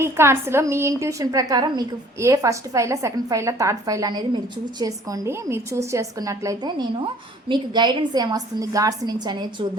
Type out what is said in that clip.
ఈ కార్డ్స్లో మీ ఇంట్యూషన్ ప్రకారం మీకు ఏ ఫస్ట్ ఫైలా, సెకండ్ ఫైలా, థర్డ్ ఫైల్ అనేది మీరు చూస్ చేసుకోండి. మీరు చూస్ చేసుకున్నట్లయితే నేను మీకు గైడెన్స్ ఏమొస్తుంది గాడ్స్ నుంచి అనేది చూద్దాం.